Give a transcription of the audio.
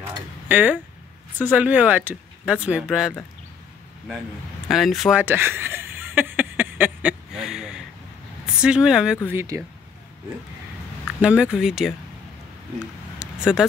Eh? Susalimie watu. That's my brother. Nani? Ananifuata. Nani? Si mimi na make video. Eh? Na make video. So that's